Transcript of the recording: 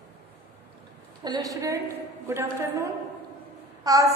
Hello student, good afternoon. आज